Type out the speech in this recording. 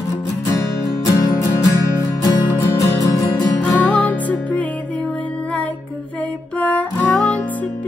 I want to breathe you in like a vapor. I want to